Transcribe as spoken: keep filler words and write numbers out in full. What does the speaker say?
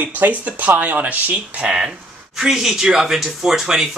We place the pie on a sheet pan. Preheat your oven to four twenty-five.